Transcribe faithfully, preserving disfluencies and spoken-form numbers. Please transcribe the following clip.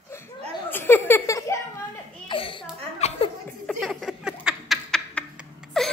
I don't know what, She's gonna wind up eating herself. I don't know what to do.